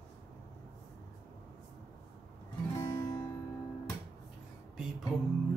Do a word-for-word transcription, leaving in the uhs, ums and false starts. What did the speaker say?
ปีผม